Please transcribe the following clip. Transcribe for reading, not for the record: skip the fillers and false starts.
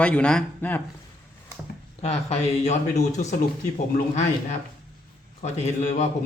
ว้อยู่นะครับ ถ้าใครย้อนไปดูชุดสรุปที่ผมลงให้นะครับ ก็จะเห็นเลยว่าผม